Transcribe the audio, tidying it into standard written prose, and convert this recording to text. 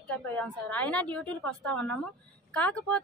అయిపోయాం సార్. అయినా డ్యూటీలకు వస్తూ ఉన్నాము. కాకపోతే.